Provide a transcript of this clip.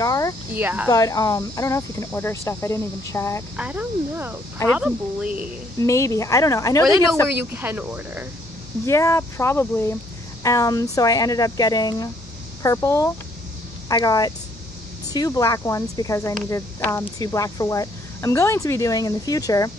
Yeah. But I don't know if you can order stuff. I didn't even check. I don't know. Probably. Maybe. I don't know. I know they know where you can order. Yeah, probably. So I ended up getting purple. I got two black ones because I needed two black for what I'm going to be doing in the future.